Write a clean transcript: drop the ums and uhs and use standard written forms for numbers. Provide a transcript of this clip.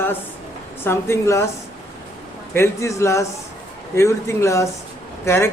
Loss, something loss, health is loss, everything loss, character.